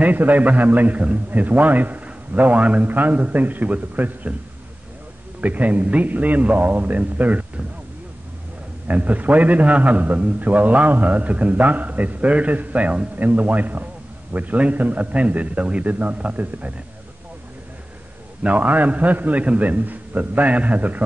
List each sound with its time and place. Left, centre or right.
0.0 s a man's voice: right
5.4 s a man's voice: right
8.8 s a man's voice: right
18.4 s a man's voice: right